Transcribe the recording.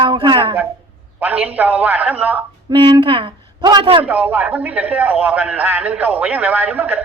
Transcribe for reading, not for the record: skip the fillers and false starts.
ค่ะ ฝันเห็นเจ้าอาวาสนำเนาะ แม่นค่ะ เพราะว่าถ้า เจ้าอาวาสมันมีแต่ออกกัน 519 ก็ยังแบบว่าอยู่ มันก็